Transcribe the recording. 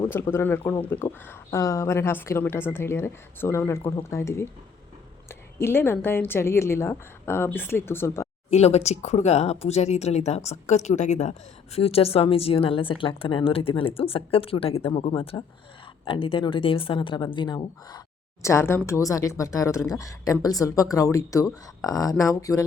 ಒಂದು ಸ್ವಲ್ಪ ದೂರ ನಡ್ಕೊಂಡು ಹೋಗಬೇಕು. 1.5 ಕಿಲೋಮೀಟರ್ಸ್ ಅಂತ ಹೇಳಿದ್ದಾರೆ. ಸೊ ನಾವು ನಡ್ಕೊಂಡು ಹೋಗ್ತಾ ಇದ್ದೀವಿ. ಇಲ್ಲೇನಂತ ಏನು ಚಳಿ ಇರಲಿಲ್ಲ, ಬಿಸಿಲಿತ್ತು ಸ್ವಲ್ಪ. ಇಲ್ಲೊಬ್ಬ ಚಿಕ್ಕ ಹುಡುಗ ಪೂಜಾರಿ ಇದ್ರಲ್ಲಿದ್ದ, ಸಖತ್ ಕ್ಯೂಟಾಗಿದ್ದ. ಫ್ಯೂಚರ್ ಸ್ವಾಮೀಜಿ ಅಲ್ಲೇ ಸೆಟ್ಲ್ ಆಗ್ತಾನೆ ಅನ್ನೋ ರೀತಿನಲ್ಲಿತ್ತು. ಸಖತ್ ಕ್ಯೂಟಾಗಿದ್ದ ಮಗು ಮಾತ್ರ. ಆ್ಯಂಡ್ ಇದೆ ನೋಡಿ, ದೇವಸ್ಥಾನ ಹತ್ರ ಬಂದ್ವಿ ನಾವು. ಚಾರ್ಧಾಮ್ ಕ್ಲೋಸ್ ಆಗ್ಲಿಕ್ಕೆ ಬರ್ತಾ ಇರೋದ್ರಿಂದ ಟೆಂಪಲ್ ಸ್ವಲ್ಪ ಕ್ರೌಡ್ ಇತ್ತು. ನಾವು ಕ್ಯೂನಲ್ಲಿ.